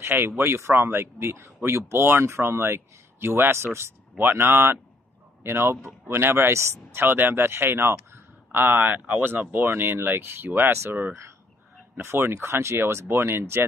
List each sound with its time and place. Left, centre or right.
0.0 s speech: right